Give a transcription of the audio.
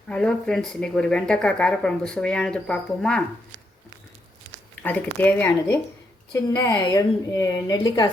Hello friends, இன்றைக்கி ஒரு வெண்டைக்காய் காரக்குழம்பு சுவையானது பார்ப்போமா? அதுக்கு தேவையானது சின்ன நெல்லிக்காய்.